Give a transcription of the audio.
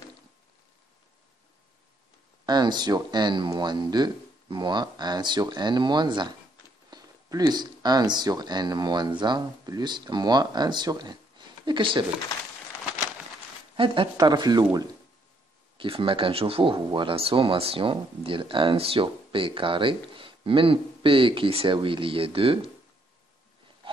1 sur n moins 2 moins 1 sur n moins 1 plus 1 sur n moins 1 plus moins 1 sur n. ياك الشباب، هاد الطرف الأول كيف ما كنشوفوه هو la sommation ديال 1 sur p carré من p كيساوي ليا 2.